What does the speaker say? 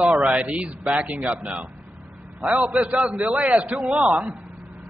All right, he's backing up now. I hope this doesn't delay us too long.